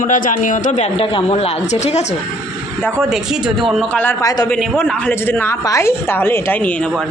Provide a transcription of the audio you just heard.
তোমরা জানিও তো ব্যাগটা কেমন লাগছে, ঠিক আছে? দেখো দেখি যদি অন্য কালার পাই তবে নেবো, না হলে যদি না পাই তাহলে এটাই নিয়ে নেবো আর।